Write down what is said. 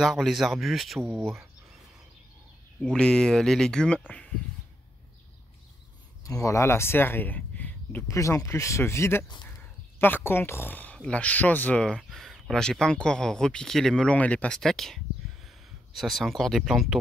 Arbres, les arbustes ou les légumes. Voilà, la serre est de plus en plus vide. Par contre, la chose, voilà, j'ai pas encore repiqué les melons et les pastèques. Ça, c'est encore des plantes.